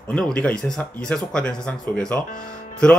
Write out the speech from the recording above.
오늘 우리가 이 세속화된 세상 속에서.